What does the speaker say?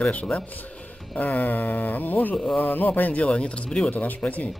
Крэша, да? Ну, а понятное дело, Нитрос Брю — это наш противник.